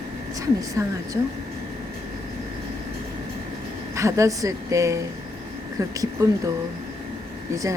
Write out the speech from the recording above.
참 이상하죠? 받았을 때 그 기쁨도 이젠.